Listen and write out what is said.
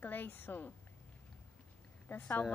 Cleison. Da Salvador.